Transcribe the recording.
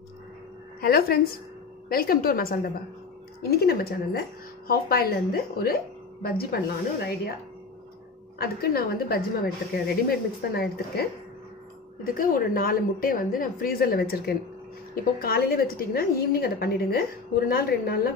Hello friends, welcome to ஒரு மசாலா டப்பா. இன்றைக்கி நம்ம சேனலில் ஹாஃப் பாயிலேருந்து ஒரு பஜ்ஜி பண்ணலான்னு ஒரு ஐடியா. அதுக்கு நான் வந்து பஜ்ஜி மாவு எடுத்திருக்கேன். ரெடிமேட் மிக்ஸ் தான் நான் எடுத்திருக்கேன். இதுக்கு ஒரு 4 முட்டையை வந்து நான் ஃப்ரீசரில் வச்சுருக்கேன். இப்போ காலையிலே வச்சுட்டிங்கன்னா ஈவினிங் அதை பண்ணிவிடுங்க. ஒரு நாள் 2 நாள்லாம்.